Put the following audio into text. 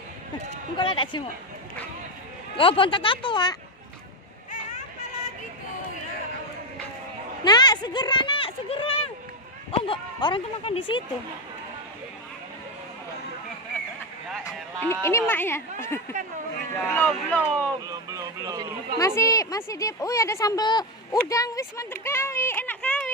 Engkau lah tak cuma. Gak bontot apa, Wak? Nak, segera, nak, segera. Oh, enggak, orang tuh makan di situ. Ini maknya. Belum. Masih di. Oh, ada sambal udang, wis mantep kali, enak kali.